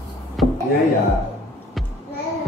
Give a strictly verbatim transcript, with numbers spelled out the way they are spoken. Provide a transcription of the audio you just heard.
Nhai giờ.